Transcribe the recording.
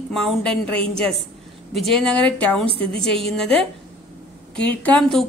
Mountain ranges. Vijayanagara town സ്ഥിതി ചെയ്യുന്നത് കീഴ്ക്കാം.